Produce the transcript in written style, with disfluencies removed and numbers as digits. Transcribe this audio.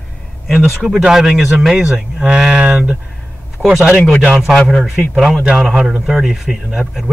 And the scuba diving is amazing. And of course, I didn't go down 500 feet, but I went down 130 feet. And at